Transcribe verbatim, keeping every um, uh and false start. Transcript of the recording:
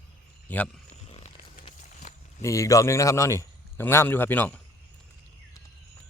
นี่ครับ นี่อีกดอกหนึ่งนะครับเนาะนี่งามๆอยู่ครับพี่น้อง